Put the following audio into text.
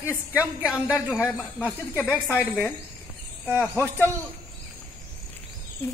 इस कैंप के अंदर जो है मस्जिद के बैक साइड में हॉस्टल।